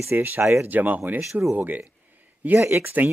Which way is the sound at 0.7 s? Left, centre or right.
Right.